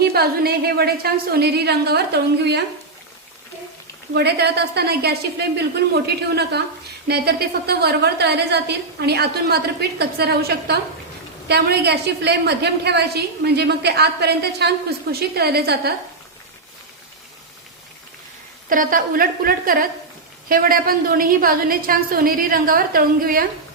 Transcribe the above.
बाजूने हे वडे छान सोनेरी रंगावर तळून घेऊया. वडे तळत असताना गॅसची फ्लेम बिलकुल मोठी ठेवू नका, नाहीतर ते फक्त वरवर तळले जातील आणि आतून मात्र पीठ कच्चं राहू शकतं. त्यामुळे गॅसची फ्लेम मध्यम ठेवायची, म्हणजे मग ते आतपर्यंत छान खुसखुशीत तळले जातात. तर आता उलट पुलट करत हे वडे आपण दोन्ही बाजूने छान सोनेरी रंगावर तळून घेऊया.